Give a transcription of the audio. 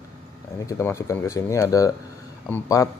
Nah, ini kita masukkan ke sini ada 4.